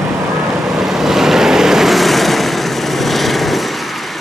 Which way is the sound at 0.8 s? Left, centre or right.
Centre.